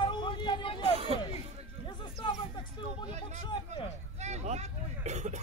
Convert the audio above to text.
Nie zostawaj tak z tyłu, bo niepotrzebnie!